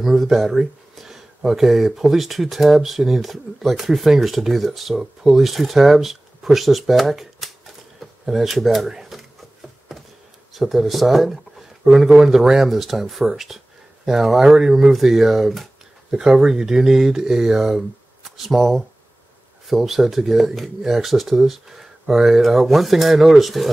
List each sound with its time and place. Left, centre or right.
0.0 s speech: centre
8.0 s drawer open or close: centre
10.5 s speech: centre